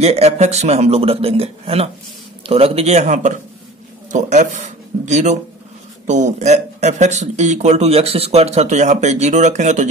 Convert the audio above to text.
ये F x में हम लोग रख देंगे, है ना। तो रख दीजिए यहाँ पर, तो एफ 0, तो f x equal to x square था, तो यहाँ पे 0 रखेंगे तो।